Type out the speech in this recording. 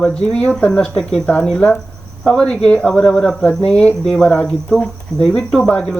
ಜೀವಿಯೂ ತನ್ನಷ್ಟಕ್ಕೆ ತಾನಿಲ್ಲ. ಅವರಿಗೆ ಅವರವರ ಪ್ರಜ್ಞೆಯೇ ದೇವರಾಗಿತ್ತು. ದಯವಿಟ್ಟು ಬಾಗಿಲು.